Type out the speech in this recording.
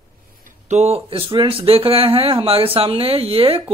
तो स्टूडेंट्स देख रहे हैं हमारे सामने ये।